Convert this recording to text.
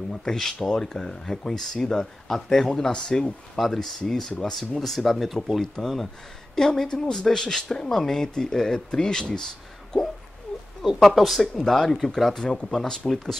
Uma terra histórica, reconhecida, a terra onde nasceu o Padre Cícero, a segunda cidade metropolitana, e realmente nos deixa extremamente tristes com o papel secundário que o Crato vem ocupando nas políticas.